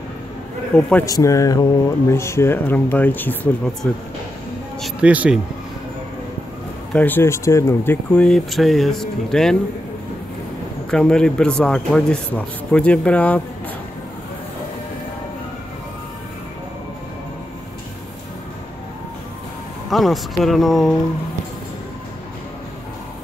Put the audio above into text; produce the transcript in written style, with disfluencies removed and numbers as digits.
Opačného, než je tramvaj číslo 24. Takže ještě jednou děkuji, přeji hezký den. U kamery Brzák Ladislav z Poděbrad. A nashledanou.